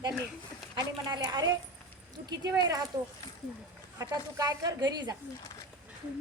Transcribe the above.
त्यांनी आणि म्हणाले, अरे तू किती वेळ राहतो, आता तू काय कर, घरी जा.